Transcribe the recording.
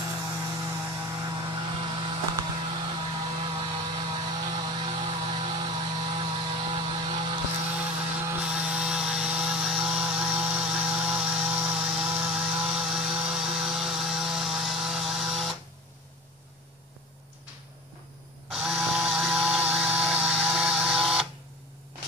(no speech)